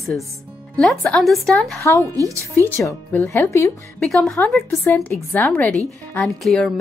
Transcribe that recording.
Let's understand how each feature will help you become 100% exam ready and clear.